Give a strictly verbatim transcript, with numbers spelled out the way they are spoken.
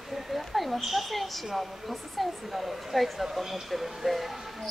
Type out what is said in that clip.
やっぱり松田選手はもうパスセンスがもうピカイチだと思ってるんで。